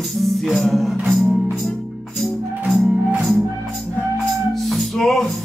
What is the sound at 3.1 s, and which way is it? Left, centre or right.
Music, centre.